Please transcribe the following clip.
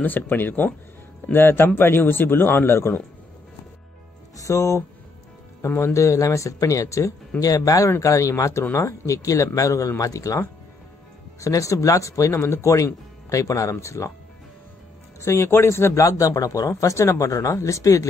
வந்து செட் பண்ணியிருக்கோம். இந்த தம்ப் வேல்யூ விசிபிளும் ஆனில் இருக்கணும். ஸோ நம்ம வந்து எல்லாமே செட் பண்ணியாச்சு. இங்கே பேக்ரவுண்ட் கலர் நீங்கள் மாற்றணும்னா இங்கே கீழே பேக்ரவுண்ட் கலர் மாற்றிக்கலாம். So next blocks போய் நம்ம வந்து கோடிங் டைப் பண்ண ஆரம்பிச்சிடலாம். ஸோ இங்கே கோடிங்ஸ் வந்து பிளாக் தான் பண்ண போகிறோம். ஃபஸ்ட் என்ன பண்ணுறோன்னா லிஸ்ட்.